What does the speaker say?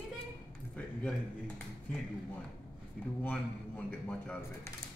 You can't do one. If you do one, you won't get much out of it.